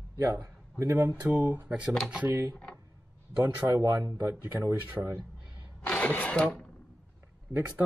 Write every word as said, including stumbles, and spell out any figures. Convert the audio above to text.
Yeah, minimum two, maximum three. Don't try one, but you can always try. Next up, next up.